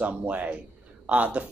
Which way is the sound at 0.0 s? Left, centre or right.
Right.